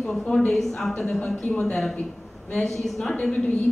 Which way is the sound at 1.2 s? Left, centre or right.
Left.